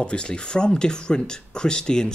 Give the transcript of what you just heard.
Obviously, from different Christian